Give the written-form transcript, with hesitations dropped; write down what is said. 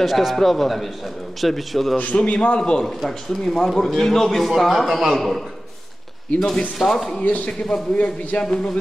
Ciężka sprawa. Tam jeszcze był. Przebić się od razu. Szumi Malbork, tak, Szumi Malbork i Nowy Staw. Malbork. I Nowy Staw i jeszcze chyba był, jak widziałem, był Nowy